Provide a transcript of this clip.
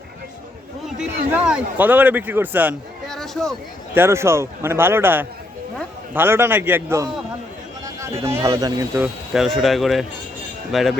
29 ভাই। কত করে বিক্রি করছেন? 1300। 1300, মানে ভালোটা? ভালোটা নাকি একদম? একদম ভালো ধান কিন্তু 1300 টাকা করে বাইরে।